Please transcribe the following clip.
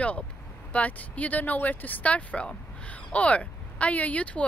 Job, but you don't know where to start from? Or are you a youth